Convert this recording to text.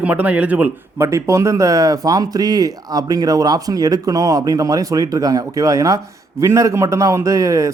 மட்டும்தான் eligible. But இப்போ வந்து இந்த ஃபார்ம் 3 அப்படிங்கிற ஒரு ஆப்ஷன் எடுக்கணும் அப்படின்ற மாதிரியும் சொல்லிட்டு இருக்காங்க, ஓகேவா? ஏன்னா வின்னருக்கு மட்டும்தான் வந்து.